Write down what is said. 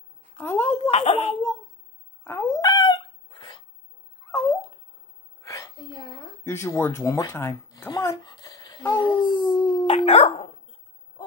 Ow, ow, ow, ow, ow. Ow. Ow. Yeah. Here's your words one more time. Come on. Yes. Ow.